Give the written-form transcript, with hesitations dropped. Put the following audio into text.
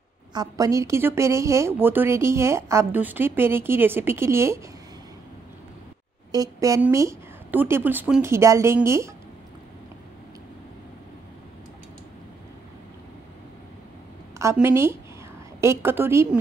अब पनीर की जो पेड़े है वो तो रेडी है। अब दूसरी पेड़े की रेसिपी के लिए एक पैन में 2 टेबलस्पून घी डाल देंगे। अब मैंने एक कटोरी।